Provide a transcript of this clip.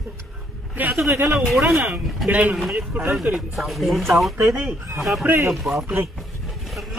नाही, आता त्याला ओढा ना त्याला, म्हणजे कुठं तरी ते. चावतंय ते. बापरे. बापरे.